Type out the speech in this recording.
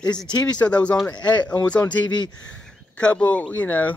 It's a TV show that was on TV couple, you know,